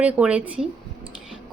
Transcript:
করেছি।